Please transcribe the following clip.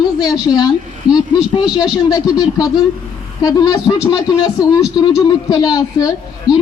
Yaşayan 75 yaşındaki bir kadına suç makinesi uyuşturucu müptelası.